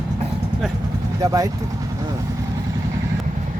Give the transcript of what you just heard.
Dabaaitti.